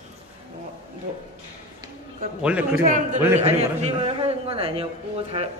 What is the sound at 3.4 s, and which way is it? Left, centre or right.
A man's voice, right.